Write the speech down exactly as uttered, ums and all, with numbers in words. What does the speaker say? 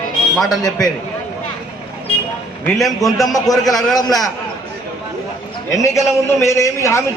మాటలు చెప్పేది. వీళ్ళేం గొంతమ్మ కోరికలు అడగడంలా. ఎన్నికల ముందు మీరేమి హామీ.